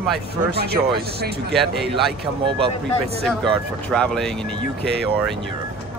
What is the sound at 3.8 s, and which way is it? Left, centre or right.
Speech, centre.